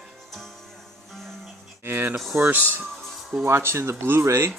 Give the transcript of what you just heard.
And of course, we're watching the Blu-ray.